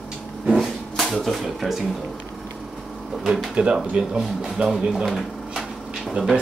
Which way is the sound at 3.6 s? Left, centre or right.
Right.